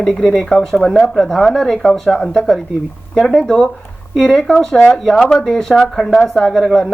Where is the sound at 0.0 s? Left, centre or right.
Centre.